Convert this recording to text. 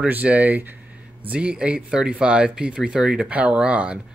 Portege Z835 P330 to power on.